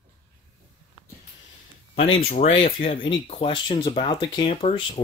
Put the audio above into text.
My name's Ray. If you have any questions about the campers